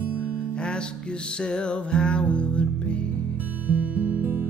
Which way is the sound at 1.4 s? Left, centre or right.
Centre.